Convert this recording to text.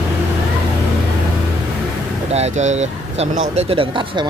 Đài cho sang anŏ đĕ cho đơ̆ng tắt sang.